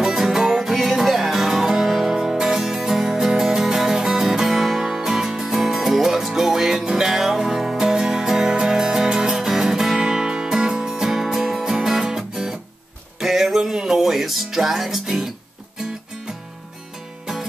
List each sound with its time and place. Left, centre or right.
0.0 s music: centre